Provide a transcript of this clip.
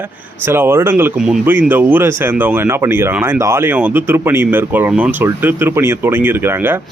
சில வருடங்களுக்கு முன்பு இந்த ஊரை சேர்ந்தவங்க என்ன பண்ணிக்கிறாங்கன்னா, இந்த ஆலயம் வந்து திருப்பணி மேற்கொள்ளணும்னு சொல்லிட்டு திருப்பணியை தொடங்கி இருக்கிறாங்க.